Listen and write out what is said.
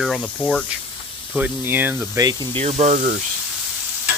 Here on the porch, putting in the bacon deer burgers.